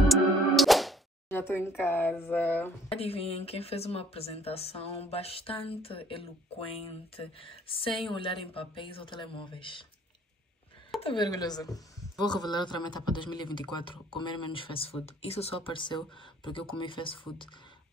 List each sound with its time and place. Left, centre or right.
0.1 s music: centre
1.8 s speech: centre
2.9 s speech: left
11.0 s speech: centre